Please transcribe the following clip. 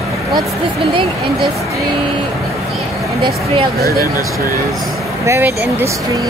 What's this building? Industrial building? Industries. Varied Industries.